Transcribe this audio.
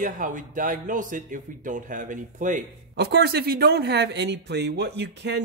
How we diagnose it if we don't have any play. Of course, if you don't have any play, what you can